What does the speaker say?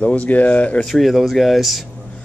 Those guys, or three of those guys.